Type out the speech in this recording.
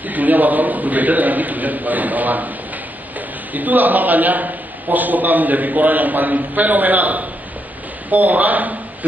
Kidulnya wartawan itu berbeda dengan kidulnya bukan wartawan. Itulah makanya Pos Kota menjadi koran yang paling fenomenal. Koran.